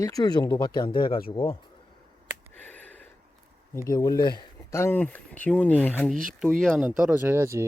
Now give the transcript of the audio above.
일주일 정도밖에 안 돼 가지고 이게 원래 땅 기온이 한 20도 이하는 떨어져야지.